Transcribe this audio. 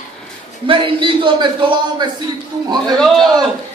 मेरी नींदों में, दुआओं में सिर्फ तुम हो मेरी जान।